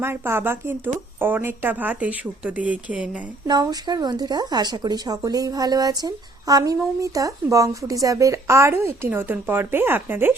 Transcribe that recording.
আমার বাবা কিন্তু অনেকটা ভাত এই শুক্তো দিয়েই খেয়ে নেয়। নমস্কার বন্ধুরা, আশা করি সকলেই ভালো আছেন। আমি মৌমিতা, বং ফুডিজাবের আরও একটি নতুন পর্বে আপনাদের